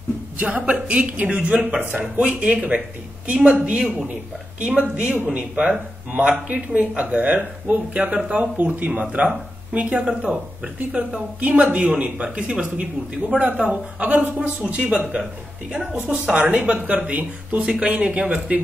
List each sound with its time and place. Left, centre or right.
0.4 s speech: right
5.1 s speech: right
5.6 s speech: right
15.9 s speech: right